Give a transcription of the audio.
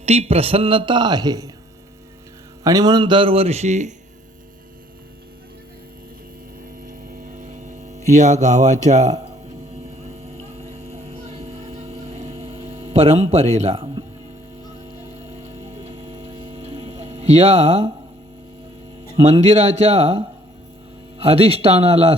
ती प्रसन्नता आहे. आणि म्हणून दरवर्षी या गावाच्या परंपरेला, या मंदिराच्या अधिष्ठानाला.